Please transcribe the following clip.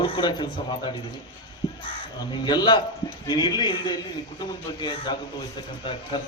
ಕೂಡ ಕೆಲಸ ಮಾತಾಡಿದ್ದೀನಿ. ನಿಮಗೆಲ್ಲ ನೀನು ಇರಲಿ ಇಲ್ಲದೆ ಇಲ್ಲಿ ನಿನ್ನ ಕುಟುಂಬದ ಬಗ್ಗೆ ಜಾಗೃತ ವಹಿಸ್ತಕ್ಕಂಥ.